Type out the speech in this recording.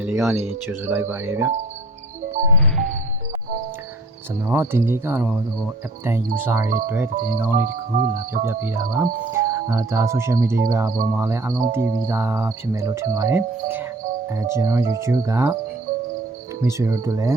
လေးကနေကြိုဆိုလိုက်ပါတယ်ဗျ။ကျွန်တော်ဒီနေ့ကတော့ဟို Aptan user တွေအတွက်သတင်းကောင်းလေးတစ်ခုလာပြောပြပေးတာပါ။ဒါ social media ပေါ်မှာလည်းအားလုံးသိပြီးသားဖြစ်မယ်လို့ထင်ပါတယ်။ကျွန်တော် YouTube ကမိတ်ဆွေတို့လည်း။